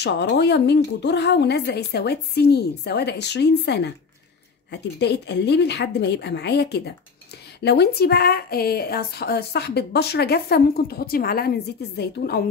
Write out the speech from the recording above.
شعرايه من جذورها ونزع سواد سنين، سواد 20 سنة. هتبدأي تقلبي لحد ما يبقى معايا كده. لو انت بقى صاحبة بشرة جافة ممكن تحطي معلقة من زيت الزيتون أو.